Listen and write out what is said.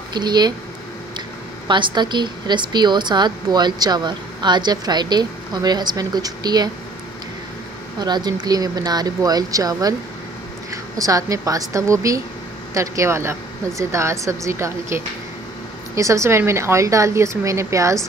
आपके लिए पास्ता की रेसिपी और साथ बॉयल चावल। आज है फ्राइडे और मेरे हस्बैंड को छुट्टी है और आज उनके लिए मैं बना रही बॉयल चावल और साथ में पास्ता, वो भी तड़के वाला मज़ेदार सब्ज़ी डाल के। ये सबसे पहले मैंने ऑयल डाल दिया, उसमें मैंने प्याज।